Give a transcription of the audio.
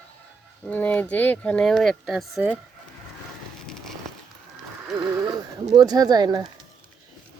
এই যে এখানেও একটা আছে, বোঝা যায় না।